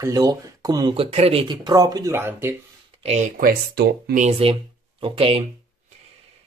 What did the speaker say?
lo comunque credete proprio durante questo mese, ok?